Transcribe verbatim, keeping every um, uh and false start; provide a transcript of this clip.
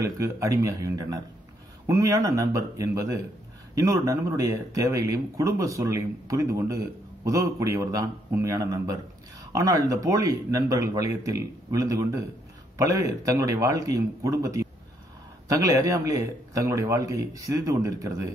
அடிமையாகின்றனர். உண்மையான நண்பர் என்பது இன்னொரு நண்பனுடைய தேவைகளையும் குடும்ப சூழலையும் புரிந்து கொண்டு உதவக்கூடியவர் தான் உண்மையான நண்பர். ஆனால் இந்த போலி நண்பர்கள் வளையத்தில் விழுந்து கொண்டு பல பேர் தங்களுடைய வாழ்க்கையும் குடும்பத்தையும் தங்களை அறியாமலே தங்களுடைய வாழ்க்கை சிதைந்து கொண்டிருக்கிறது.